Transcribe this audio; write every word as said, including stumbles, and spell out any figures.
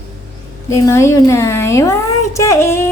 เด็กน้อยอยู่ไหนว้ายจ้าเอ